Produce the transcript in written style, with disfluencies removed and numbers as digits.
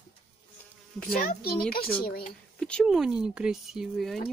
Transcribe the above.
Глянь, Пчелки некрасивые. Почему они некрасивые? Они